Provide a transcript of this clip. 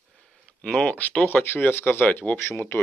Но что хочу я сказать в общем итоге.